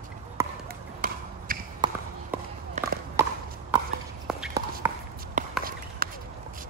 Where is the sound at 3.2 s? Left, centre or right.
Centre.